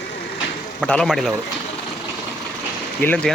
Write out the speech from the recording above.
But hello ಮಾಡಿಲ್ಲ ಅವರು. ಇಲ್ಲಂತೂ.